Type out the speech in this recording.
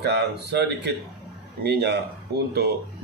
Sedikit minyak untuk.